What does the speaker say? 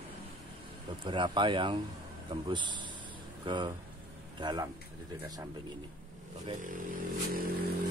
Beberapa yang tembus ke dalam, jadi dekat samping ini. Oke.